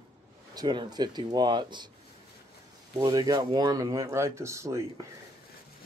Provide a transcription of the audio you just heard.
250 watts. Boy, they got warm and went right to sleep.